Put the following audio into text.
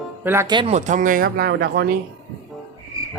เวลาแก๊สหมดทำไงครับลายออกจากข้อนี้